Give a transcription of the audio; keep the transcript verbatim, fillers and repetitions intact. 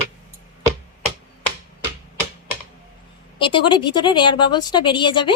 এতে করে ভিতরের এয়ার বাবলসটা বেরিয়ে যাবে।